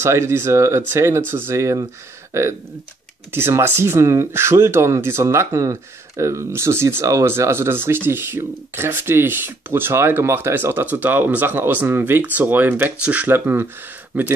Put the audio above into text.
Seite diese Zähne zu sehen, diese massiven Schultern, dieser Nacken, so sieht's aus. Ja, also das ist richtig kräftig, brutal gemacht. Er ist auch dazu da, um Sachen aus dem Weg zu räumen, wegzuschleppen mit den